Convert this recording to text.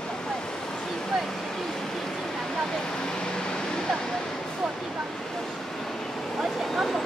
会，是因为旗津营地竟然要被停等为一座地方旅游史迹，而且高雄。